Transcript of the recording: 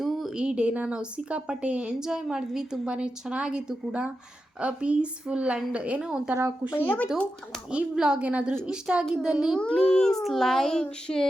ಈ ಡೇನ ನಾವು ಸಿಕ್ಕಾಪಟ್ಟೆ ಎಂಜಾಯ್ ಮಾಡಿದ್ವಿ. ತುಂಬಾ ಚೆನ್ನಾಗಿತ್ತು ಕೂಡ, ಪೀಸ್ಫುಲ್ ಆ್ಯಂಡ್ ಏನೋ ಒಂಥರ ಖುಷಿ ಇತ್ತು. ಈ ವ್ಲಾಗ್ ಏನಾದರೂ ಇಷ್ಟ ಆಗಿದ್ದಲ್ಲಿ please like, share.